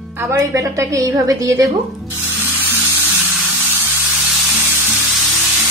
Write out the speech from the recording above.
আবার এই ব্যাটারটাকে এইভাবে দিয়ে দেব।